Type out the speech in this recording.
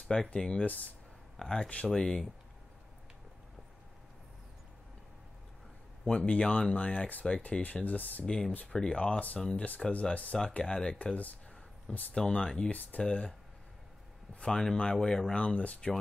Expecting. This actually went beyond my expectations. This game's pretty awesome just because I suck at it, because I'm still not used to finding my way around this joint.